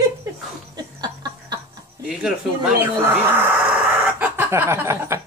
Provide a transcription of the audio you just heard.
You gotta film Mum, film him.